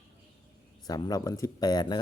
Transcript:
สำหรับวันที่ 8 นะ